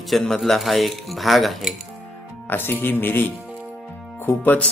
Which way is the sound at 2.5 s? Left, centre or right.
Left.